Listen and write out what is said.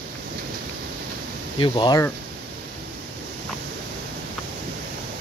यो घर।